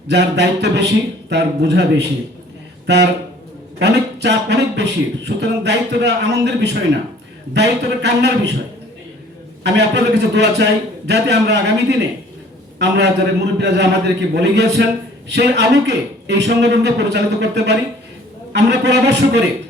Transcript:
যার দায়িত্ব বেশি তার বোঝা বেশি, তার অনেক চাপ অনেক বেশি। সুতরাং দায়িত্বটা আনন্দের বিষয় না, দায়িত্বটা কান্নার বিষয়। আমি আপনাদের কাছে দোয়া চাই যাতে আমরা আগামী দিনে আমরা যারা মুরব্বীরা যা আমাদেরকে বলে গিয়েছেন সেই আলোকে এই সংগঠনকে পরিচালিত করতে পারি। আমরা পরামর্শ করে।